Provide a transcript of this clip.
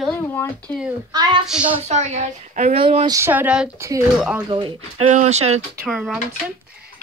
Really want to. I have to go. Sorry, guys. I really want to shout out to. I'll go eat. I really want to shout out to Torin Robinson.